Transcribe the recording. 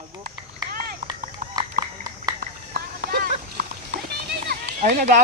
Ay, nag.